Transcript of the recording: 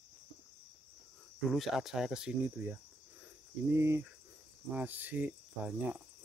Dulu saat saya kesini tuh ya, ini masih banyak.